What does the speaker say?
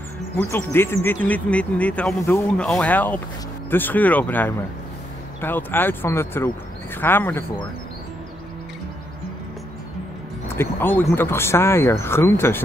Ik moet toch dit en dit en dit en dit en dit allemaal doen. Oh, help. De schuur opruimen. Puilt uit van de troep. Ik schaam me ervoor. Ik moet ook nog zaaien. Groentes.